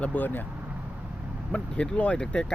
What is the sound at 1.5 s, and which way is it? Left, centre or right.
Speech, centre.